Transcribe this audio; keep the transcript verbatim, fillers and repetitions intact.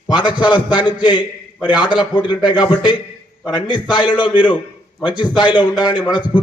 పాఠశాల స్థాయి నుంచే మరి ఆటల పోటీలు ఉంటాయి కాబట్టి మరి అన్ని స్థాయిలలో మీరు మంచి స్థాయిలో ఉండాలని మనస్ఫూర్తి.